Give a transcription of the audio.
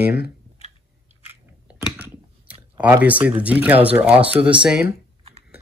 Obviously, the decals are also the same.